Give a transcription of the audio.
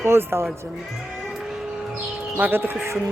Pose দেওয়ার জন্য। মাকে তো খুব সুন্দর।